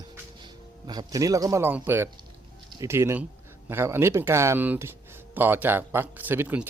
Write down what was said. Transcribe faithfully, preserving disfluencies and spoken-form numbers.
นะครับ ทีนี้เราก็มาลองเปิด อีกทีนึงนะครับ อันนี้เป็นการ ต่อจากปลั๊กสวิตช์กุญแจ